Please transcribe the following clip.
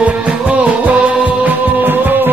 Oh, oh.